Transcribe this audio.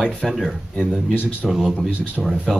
White Fender in the music store, the local music store, and I fell